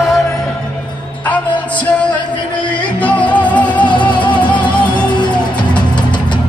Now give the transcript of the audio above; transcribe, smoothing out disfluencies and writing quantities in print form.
Al cielo infinito.